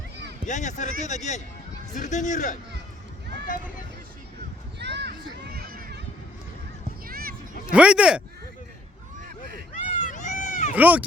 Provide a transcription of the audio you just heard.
Деня, середина, Деня. Середині грай. Вийди! Руки!